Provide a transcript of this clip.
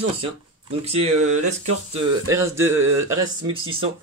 Ancien. Donc c'est l'Escort RS2, RS 1600.